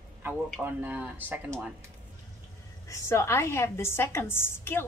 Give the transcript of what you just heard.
I work on the second one. So I have the second skill.